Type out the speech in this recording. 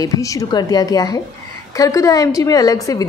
भी शुरू कर दिया गया है। खरखौदा IMT में अलग से।